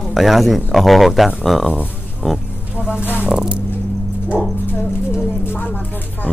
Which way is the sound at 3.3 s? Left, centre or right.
Centre.